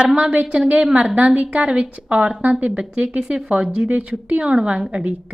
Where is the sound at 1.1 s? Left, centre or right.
Right.